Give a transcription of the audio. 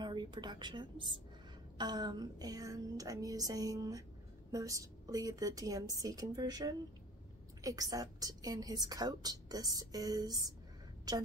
Reproductions, and I'm using mostly the DMC conversion, except in his coat. This is Gen.